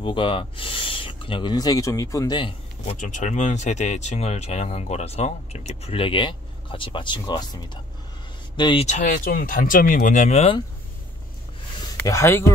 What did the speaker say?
가 그냥 은색이 좀 이쁜데 이건 좀 젊은 세대층을 겨냥한 거라서 좀 이렇게 블랙에 같이 맞춘 것 같습니다. 근데 이 차의 좀 단점이 뭐냐면 하이.